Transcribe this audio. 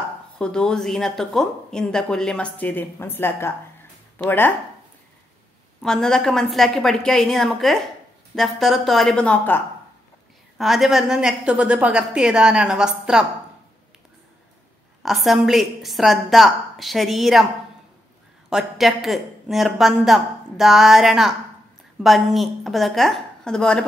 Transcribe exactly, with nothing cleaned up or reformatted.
ഖുദൂ സീനത്തുക്കും ഇന്ദ കുല്ലി മസ്ജിദ് മനസ്സിലാക്കുക. അപ്പോൾ ഇവിടെ വന്നതൊക്കെ മനസ്സിലാക്കി പഠിക്കുക. ഇനി നമുക്ക് ദഫ്തർ ത്വാലിബ് നോക്കാം. ആദ്യം വരുന്നത് നെക്തുബ് പകർത്തി എഴുതാനാണ്. വസ്ത്രം, അസംബ്ലി, ശ്രദ്ധ, ശരീരം, ഒറ്റക്ക്, നിർബന്ധം, ധാരണ, ഭംഗി. അപ്പോൾ ഇതൊക്കെ അതുപോലെ.